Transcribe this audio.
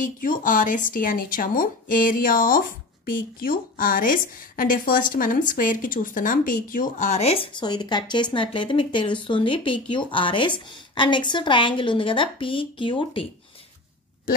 PQRST అని ఇచ్చాము. Area of PQRS అంటే ఫస్ట్ మనం స్క్వేర్కి చూస్తున్నాం PQRS. So ఇది కట్ చేసినట్లయితే మీకు తెలుస్తుంది PQRS. And next triangle ఉంది కదా PQT.